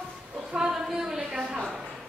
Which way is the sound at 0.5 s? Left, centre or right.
Centre.